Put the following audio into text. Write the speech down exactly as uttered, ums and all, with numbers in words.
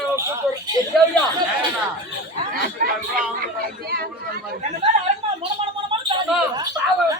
கூத்து. எப்படியா? என்ன மாதிரி அழகமா மொன மொன மொன மொன. பாவம்.